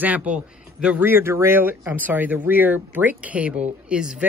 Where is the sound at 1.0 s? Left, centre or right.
Right; by 4.2 s centre.